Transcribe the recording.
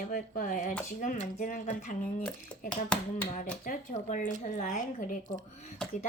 해볼 거예요. 지금 만드는 건 당연히 제가 방금 말했죠. 초콜릿 슬라임 그리고 그